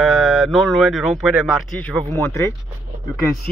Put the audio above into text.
Non loin du rond-point des Martyrs, je vais vous montrer. You can see.